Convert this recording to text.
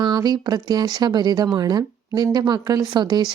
ഭാവി പ്രത്യാശാഭരിതമാണ്. നിന്റെ മക്കൾ സ്വദേശ.